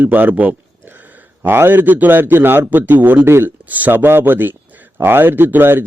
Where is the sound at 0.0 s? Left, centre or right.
Right.